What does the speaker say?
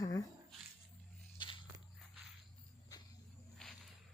คะ